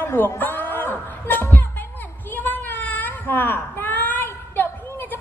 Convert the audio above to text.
หลวงบ้าง น้องอยากเป็นเหมือนพี่ว่างั้น ค่ะ ได้ เดี๋ยวพี่เนี่ยจะ